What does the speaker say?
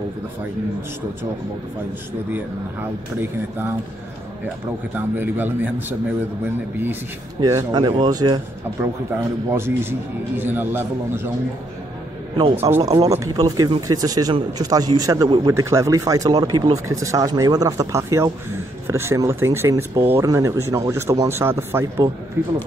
Over the fight and talk about the fight and study it and how breaking it down. Yeah, I broke it down really well in the end. Said Mayweather win, it'd be easy. Yeah, so, and it was, yeah. I broke it down, it was easy. He's in a level on his own. You know, a lot of people have given criticism, just as you said, that with the Cleverly fight, a lot of people have criticised Mayweather after Pacquiao for a similar thing, saying it's boring and it was, you know, just a one-sided fight. But people have